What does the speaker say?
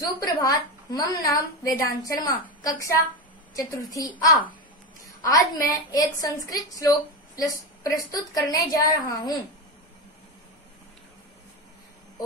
सुप्रभात, मम नाम वेदांत शर्मा, कक्षा चतुर्थी आ। आज मैं एक संस्कृत श्लोक प्रस्तुत करने जा रहा हूँ।